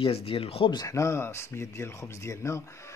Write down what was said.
ديال الخبز، حنا السميات ديال الخبز ديالنا.